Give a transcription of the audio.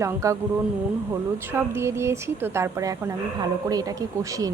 লঙ্কা গুঁড়ো, নুন, হলুদ সব দিয়ে দিয়েছি। তো তারপরে এখন আমি ভালো করে এটাকে কষিয়ে।